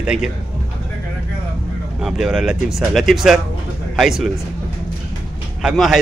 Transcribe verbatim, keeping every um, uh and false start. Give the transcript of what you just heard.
Thank you. அப்படியே வர Latif sir, Latheef sir hi சொல்லுங்கள் சார். ஹம்மா ஹாய்.